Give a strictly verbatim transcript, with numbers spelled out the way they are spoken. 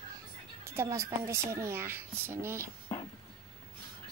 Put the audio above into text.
Kita masukkan di sini ya, di sini.